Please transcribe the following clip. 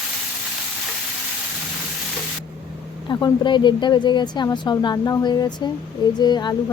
এখন প্রায় 1:30 বেজে গেছে, আমার সব রান্নাও হয়ে গেছে। এই যে আলু।